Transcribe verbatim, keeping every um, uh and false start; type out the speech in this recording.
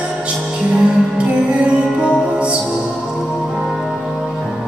주께 함께 입었소.